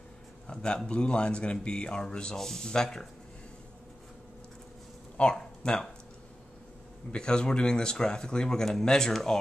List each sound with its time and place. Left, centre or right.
0.5 s speech: centre
5.3 s speech: centre
7.1 s speech: centre